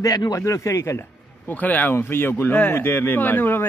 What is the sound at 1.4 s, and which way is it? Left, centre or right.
Speech, left.